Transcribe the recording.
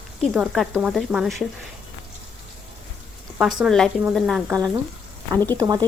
কি দরকার তোমাদের মানুষের পার্সোনাল লাইফের মধ্যে নাক গালানো? আমি কি তোমাদের